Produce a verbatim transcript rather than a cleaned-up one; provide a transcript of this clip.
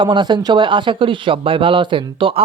কেমন আছেন সবাই? আশা করি সবাই ভালো আছেন। তো।